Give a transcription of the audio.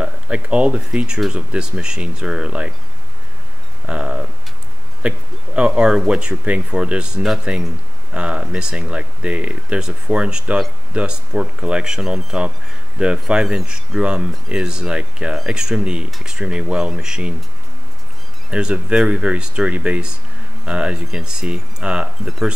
Like all the features of these machines are like are what you're paying for. There's nothing missing. Like there's a 4-inch Dustport collection on top. The 5-inch drum is like extremely, extremely well machined. There's a very, very sturdy base, as you can see. The